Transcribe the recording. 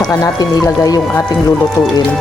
Saka natin ilagay yung ating lulutuin.